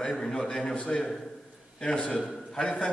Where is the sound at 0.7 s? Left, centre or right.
Left; by 2.7 s centre.